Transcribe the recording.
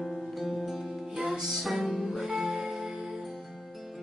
You're somewhere.